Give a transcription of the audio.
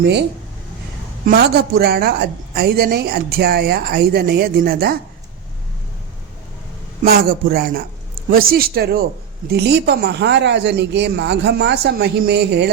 ಮಾಘಪುರಾಣ 5ನೇ ಅಧ್ಯಾಯ 5ನೆಯ ದಿನದ ಮಾಘಪುರಾಣ. ವಸಿಷ್ಠರು ದಿಲೀಪ ಮಹಾರಾಜನಿಗೆ ಮಾಘಮಾಸ ಮಹಿಮೆ.